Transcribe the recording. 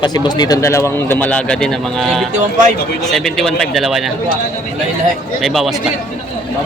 Pa si boss dito ang dalawang dumalaga din ng mga 71.5. 71.5 dalawa na. Lahi-lahi. May bawas pa.